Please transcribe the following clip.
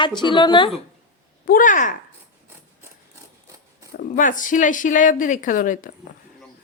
ছিল না পুরা, বাস সেলাই সেলাই অব্দি রেখা ধরে তো।